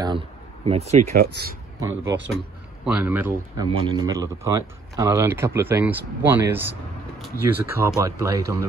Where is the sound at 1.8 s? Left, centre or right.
Centre.